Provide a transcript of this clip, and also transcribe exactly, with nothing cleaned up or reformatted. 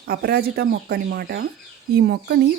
అపరాజిత మొక్క అనమాట. ఈ మొక్కని.